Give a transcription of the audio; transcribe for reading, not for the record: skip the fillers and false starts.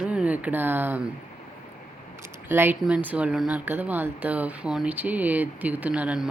ఇక్కడ light mens వాళ్ళు ఉన్నారు కదా, వాళ్ళతో ఫోన్ ఇచ్చి దిగుతున్నారు.